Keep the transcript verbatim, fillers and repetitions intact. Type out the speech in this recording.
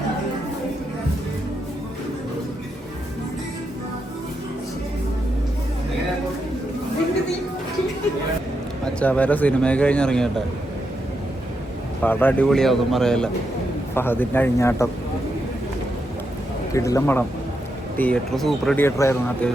അച്ചാപ്പേരെ സിനിമയൊക്കെ കഴിഞ്ഞിറങ്ങിട്ടെ. പടം അടിപൊളിയാവും, പറയല്ല. ഫഹദിന്റെ അഴിഞ്ഞാട്ടം, കിടിലം പടം. Theatre super theatre ആയിരുന്നു. അത്യാവശ്യം.